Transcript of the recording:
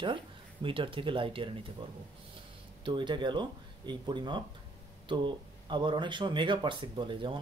Metre থেকে light ইয়ারে নিতে পারবো। তো এটা গেল এই পরিমাপ। তো আবার অনেক সময় মেগাপারসেক বলে, যেমন